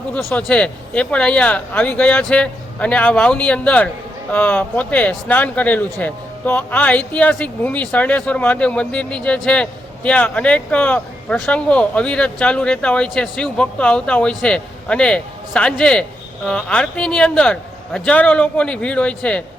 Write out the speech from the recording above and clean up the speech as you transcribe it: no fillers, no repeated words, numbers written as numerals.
પુરુષો છે એ પણ અહીંયા આવી ગયા છે અને આ વાવની અંદર પોતે સ્નાન કરેલું છે. તો આ ઐતિહાસિક ભૂમિ શરણેશ્વર મહાદેવ મંદિરની જે છે ત્યાં અનેક પ્રસંગો અવિરત ચાલુ રહેતા હોય છે, શિવ ભક્તો આવતા હોય છે અને સાંજે આરતીની અંદર હજારો લોકોની ભીડ હોય છે.